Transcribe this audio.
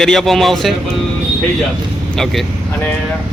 કરી આપવામાં આવશે? થઈ જશે. ઓકે. અને.